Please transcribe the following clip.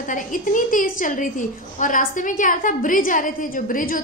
बता रहे इतनी तेज चल रही थी और रास्ते में क्या आ रहा था, ब्रिज आ रहे थे, जो ब्रिज।